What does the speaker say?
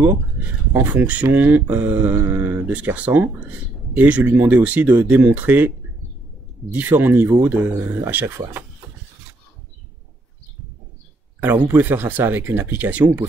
En fonction de ce qu'il ressent. Et je vais lui demander aussi de démontrer différents niveaux à chaque fois. Alors vous pouvez faire ça avec une application, vous pouvez